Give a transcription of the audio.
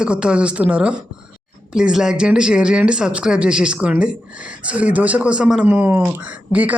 కొత్తగా చూస్తున్నారో please like చేయండి, షేర్ చేయండి, సబ్స్క్రైబ్ చేసేసుకోండి. సో ఈ దోశ కోసం మనము గీ.